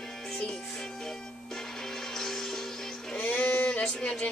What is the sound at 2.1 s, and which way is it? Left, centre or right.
Music, centre.